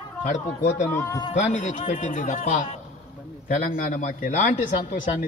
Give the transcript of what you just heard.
కడుపు కోతను, దుఃఖాన్ని తెచ్చిపెట్టింది తప్ప తెలంగాణ మాకు ఎలాంటి సంతోషాన్ని.